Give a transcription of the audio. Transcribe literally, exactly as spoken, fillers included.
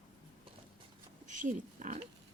Bu şeritten.